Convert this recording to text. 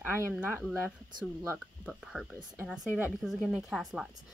I am not left to luck but purpose. And I say that because, again, they cast lots.